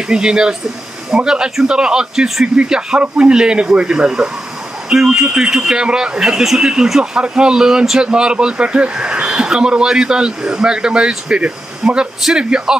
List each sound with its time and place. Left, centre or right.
0.1 s a man's voice: centre